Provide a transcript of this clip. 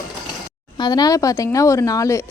அதனால் பார்த்தீங்கன்னா ஒரு 4